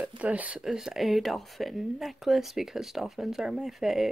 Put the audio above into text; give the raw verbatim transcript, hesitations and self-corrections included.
This is a dolphin necklace because dolphins are my fave.